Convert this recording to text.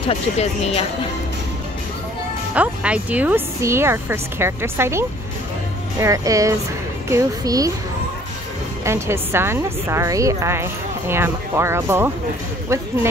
Touch of Disney yet. Oh, I do see our first character sighting. There is Goofy and his son. Sorry, I am horrible with names.